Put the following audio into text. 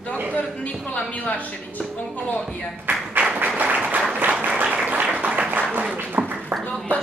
Dr. Nikola Milašević, onkologija. Dr.